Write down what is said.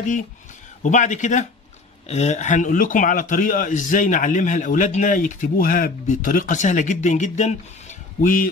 وبعد كده هنقول لكم على طريقة إزاي نعلمها لأولادنا يكتبوها بطريقة سهلة جدا جدا.